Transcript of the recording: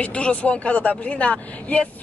Dużo słonka do Dublina. Jest.